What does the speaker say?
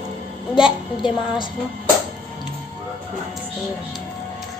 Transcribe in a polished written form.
Enggak, dia masin. Masin.